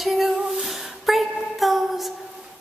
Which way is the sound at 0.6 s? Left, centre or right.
Centre.